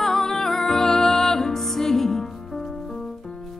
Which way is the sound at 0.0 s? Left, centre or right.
Centre.